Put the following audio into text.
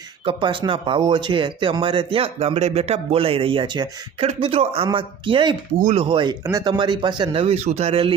કપાસના ભાવો છે તે અમારે ત્યાં ગામડે બેઠા બોલાઈ રહ્યા છે. ખેડૂત મિત્રો, આમાં ક્યાંય ભૂલ હોય અને તમારી પાસે નવી સુધારેલી